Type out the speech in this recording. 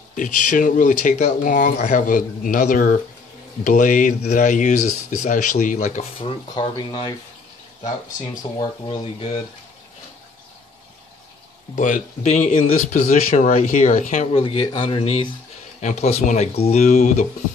It shouldn't really take that long. I have another blade that I use. It's actually like a fruit carving knife. That seems to work really good. But being in this position right here, I can't really get underneath. And plus, when I glue the